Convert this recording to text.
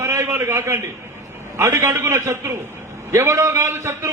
పరాయి వాళ్ళు కాకండి. అడుగడుగున శత్రువు ఎవడో కాదు శత్రువు.